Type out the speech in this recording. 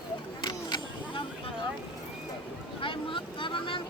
ไข่หมึก เอ้ย บ่แม่น